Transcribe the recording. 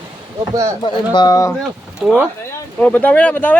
Iba. Oh, badawi na, badawi.